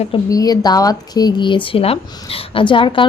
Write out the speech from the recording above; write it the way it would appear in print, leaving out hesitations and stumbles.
একটা বিয়ের দাওয়াত খেয়ে গিয়েছিলাম, যার কারণে।